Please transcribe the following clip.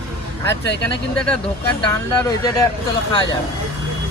আচ্ছা, এখানে কিন্তু একটা ধোকার ডালনা রয়েছে, এটা চলো খাওয়া যাক।